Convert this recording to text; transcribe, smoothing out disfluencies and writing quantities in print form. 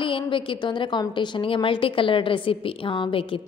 ಏನು ಬೇಕಿತ್ತು ಅಂದರೆ ಕಾಂಪಿಟೇಷನ್ಗೆ multi coloured recipe ಬೇಕಿತ್ತು.